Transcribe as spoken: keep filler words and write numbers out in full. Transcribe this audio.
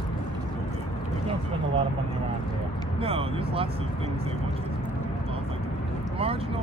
You can't spend a lot of money around here. No, there's lots of things they want you to spend money on. Like marginal.